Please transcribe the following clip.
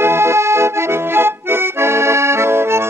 (no speech)